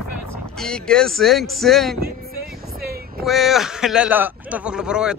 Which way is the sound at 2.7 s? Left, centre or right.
Right.